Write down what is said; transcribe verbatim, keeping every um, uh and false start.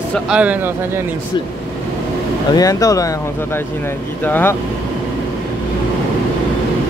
十二分钟三千零四，平安渡轮红色带线的记者号。